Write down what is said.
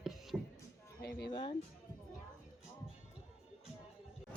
Hi everyone.